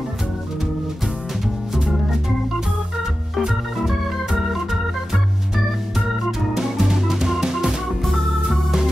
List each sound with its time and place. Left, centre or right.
3.3 s organ: centre
6.5 s music: centre
8.0 s organ: centre